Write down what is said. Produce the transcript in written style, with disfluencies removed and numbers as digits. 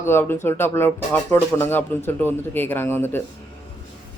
அப்படின்னு சொல்லிட்டு அப்லோடு பண்ணுங்க அப்படின்னு சொல்லிட்டு வந்துட்டு கேட்குறாங்க வந்துட்டு.